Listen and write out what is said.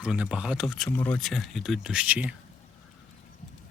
Небагато в цьому році, йдуть дощі.